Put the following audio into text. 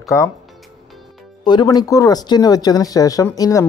വെക്കാം. 1 മണിക്കൂർ റെസ്റ്റിന് വെച്ചതിന് ശേഷം ഇനി നമുക്ക്